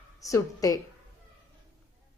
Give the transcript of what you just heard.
सुटते.